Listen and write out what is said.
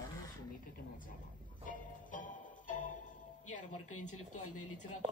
Фумико Канадзава. Ярмарка интеллектуальной литературы.